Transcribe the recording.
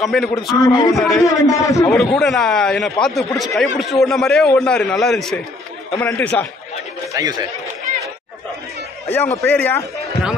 Company கொடுத்து சூப்பராக ஓடினாரு. அவரு கூட நான் என்னை பார்த்து பிடிச்சி கை பிடிச்சி ஓடின மாதிரியே ஓடினாரு. நல்லா இருந்துச்சு. ரொம்ப நன்றி sir. Thank you sir. ஐயா உங்கள் பேர்? யா?